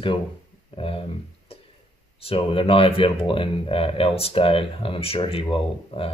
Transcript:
Ago. So they're now available in L style, and I'm sure he will.